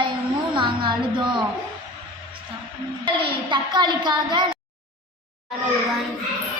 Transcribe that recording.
டைமும் நாங்கள் அழுதோம். தக்காளிக்காக. அழுவான்.